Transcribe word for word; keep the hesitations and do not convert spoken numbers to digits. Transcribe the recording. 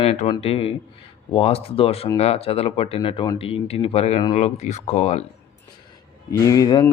అనేటువంటి వాస్తు దోషంగా చెదలు పట్టినటువంటి ఇంటిని పరిగణనలోకి తీసుకోవాలి. ఈ విధంగా.